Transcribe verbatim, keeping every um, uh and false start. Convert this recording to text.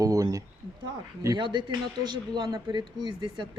Полоні. Так, моя дитина теж була на передку із десяти.